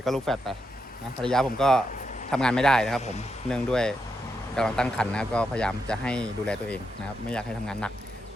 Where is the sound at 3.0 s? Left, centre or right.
Centre.